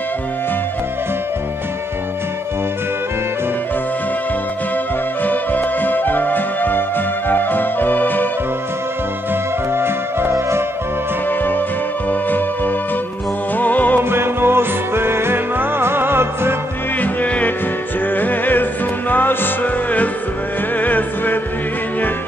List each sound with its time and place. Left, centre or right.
5.2 s music: left
9.8 s music: right
11.2 s music: left
14.0 s music: right
17.0 s music: left